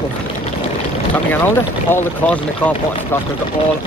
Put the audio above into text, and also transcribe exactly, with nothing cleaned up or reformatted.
Something around it. All the cars in the car park because they're all.